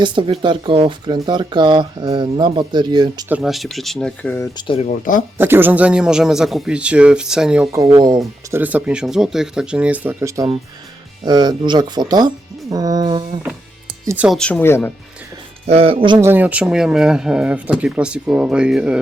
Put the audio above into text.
Jest to wiertarko wkrętarka na baterię 14,4 V. Takie urządzenie możemy zakupić w cenie około 450 zł, także nie jest to jakaś tam duża kwota. I co otrzymujemy? Urządzenie otrzymujemy w takiej plastikowej